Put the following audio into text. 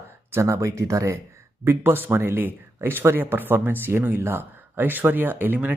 ಜನ ಬೈತಿದ್ದಾರೆ. Big boss ಮನೆಯಲ್ಲಿ ಐಶ್ವರ್ಯ performance ಏನೂ ಇಲ್ಲ. ಐಶ್ವರ್ಯ ಎಲಿಮಿನೇಟ್.